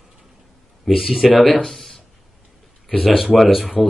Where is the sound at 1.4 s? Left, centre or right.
Centre.